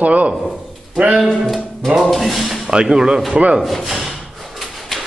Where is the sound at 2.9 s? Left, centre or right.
Centre.